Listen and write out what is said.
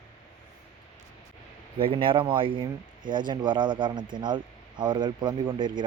வெகு நேரமாகியும் ஏஜெண்ட் வராத காரணத்தினால் அவர்கள் புலம்பிக் கொண்டிருக்கிறார்கள்.